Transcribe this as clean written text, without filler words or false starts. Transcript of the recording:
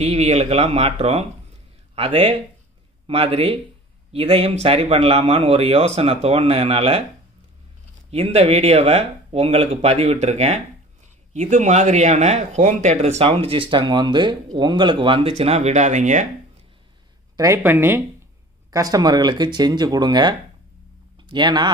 டிவிகளுக்கெல்லாம் மாற்றோம். அதே மாதிரி இதையும் சரி பண்ணலாமான்னு ஒரு யோசனை தோணுனதுனால இந்த வீடியோவை உங்களுக்கு பதிவிட்டிருக்கேன். இது மாதிரியான home theatre sound system வந்து உங்களுக்கு வந்துச்சுன்னா விடாதீங்க, ட்ரை பண்ணி கஸ்டமர்களுக்கு செஞ்சு கொடுங்க. ஏன்னா